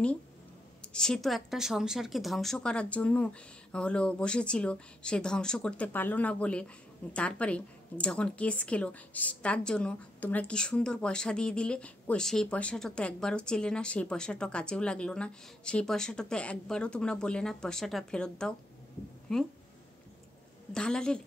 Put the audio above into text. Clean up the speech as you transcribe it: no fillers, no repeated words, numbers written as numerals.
সে তো একটা সংসারকে ধ্বংস করার জন্য হলো বসেছিল, সে ধ্বংস করতে পারলো না বলে তারপরে যখন কেস খেলো, তার জন্য তোমরা কি সুন্দর পয়সা দিয়ে দিলে, কই সেই পয়সাটা তো একবারও চেলে না, সেই পয়সাটা কাজেও লাগলো না, সেই পয়সাটা তো একবারও তোমরা বলে না পয়সাটা ফেরত দাও। দালালের।